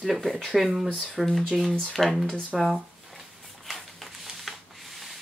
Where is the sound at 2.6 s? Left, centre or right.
Centre.